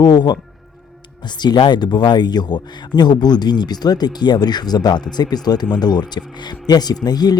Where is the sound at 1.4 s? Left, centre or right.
Left.